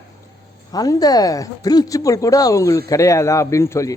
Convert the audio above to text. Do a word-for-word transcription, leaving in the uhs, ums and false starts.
அந்த பிரின்சிபல் கூட அவங்களுக்கு கிடையாதா அப்படின்னு சொல்லி.